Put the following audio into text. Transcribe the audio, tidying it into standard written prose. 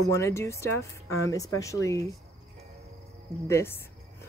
I want to do stuff, especially this.